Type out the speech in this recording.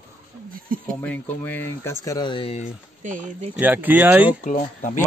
Comen cáscara de Y aquí hay choclo también.